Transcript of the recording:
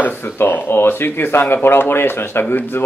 ルスと週休さんがコラボレーションしたグッズ。